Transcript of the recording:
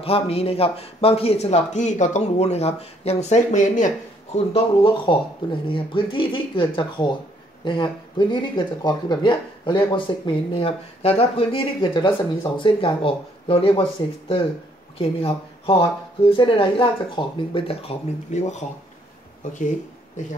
ภาพนี้นะครับ บางทีสลับที่เราต้องรู้นะครับ อย่าง segment เนี่ยคุณต้องรู้ว่าคอร์ดตัวไหนนะครับพื้นที่ที่เกิดจากคอร์ดนะฮะพื้นที่ที่เกิดจากคอร์ดคือแบบเนี้ยเราเรียกว่า segment นะครับแต่ถ้าพื้นที่ที่เกิดจากรัศมี2เส้นกลางออก เราเรียกว่า sector โอเคไหมครับคอร์ดคือเส้นใดๆที่ลากจากขอบหนึ่งไปแต่ขอบหนึ่งเรียกว่าคอร์ด โอเคนะครับ